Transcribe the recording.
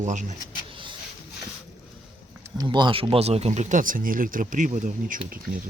Влажный. Ну, благо, что базовая комплектация, ни электроприводов, ничего тут нету.